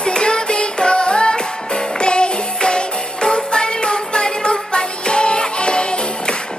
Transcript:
To do before. They say, move funny, move funny, move funny, yeah.